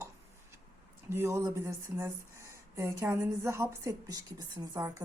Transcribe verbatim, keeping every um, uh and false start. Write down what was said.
Diyor olabilirsiniz. E, kendinizi hapsetmiş gibisiniz arkadaşlar.